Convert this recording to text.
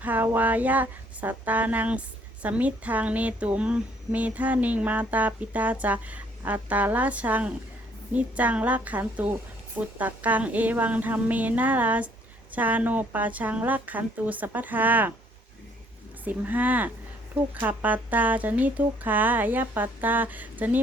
Bhāvāya sattānaṃ samiddhaṃ netu medaniṃ. Mātā pitā ca atrajaṃ niccaṃ rakkhanti puttakaṃ, evaṃ dhammena rājāno pajaṃ rakkhantu sabbadā. 15 Dukkhappattā ca niddukkhā, bhayappattā ca.